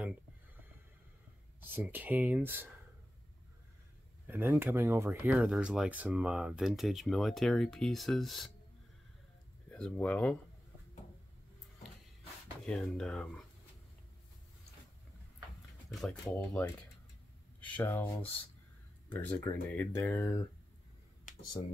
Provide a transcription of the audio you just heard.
And some canes. And then coming over here, there's like some vintage military pieces as well. And there's like old like shells. There's a grenade there. Some